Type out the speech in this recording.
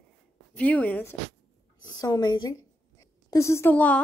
View is so amazing. This is the lot.